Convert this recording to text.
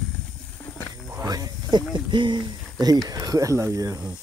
Ey, la viejo.